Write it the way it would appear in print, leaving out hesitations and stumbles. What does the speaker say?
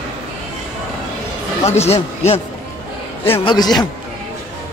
Bagus, Yem, Yem. Yem, bagus, Yem.